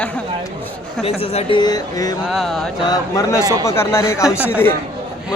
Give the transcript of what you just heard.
त्यांच्यासाठी हे, मरणं सोपं करणारे एक औषध आहे.